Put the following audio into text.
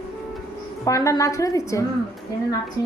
পান্ডা না ছেড়ে দিচ্ছে। ট্রেনে নাচছে।